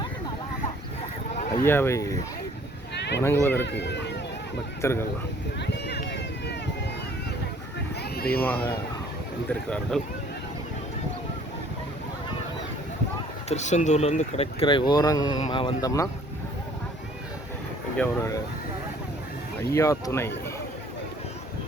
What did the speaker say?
ஐயாவை வணங்குவதற்கு பக்தர்கள் அதிகமாக வந்திருக்கிறார்கள். திருச்செந்தூர்லேருந்து கடற்கரை ஓரமாக வந்தோம்னா இங்கே ஒரு ஐயா துணை.